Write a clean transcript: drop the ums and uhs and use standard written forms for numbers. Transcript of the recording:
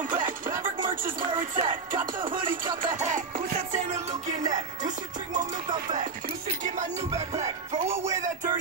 Back. Maverick merch is where it's at. Got the hoodie, got the hat. Who's that Santa looking at? You should drink more milk, not fat. You should get my new backpack. Throw away that dirty.